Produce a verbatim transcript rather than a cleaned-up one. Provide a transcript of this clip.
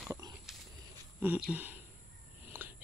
Mm-mm.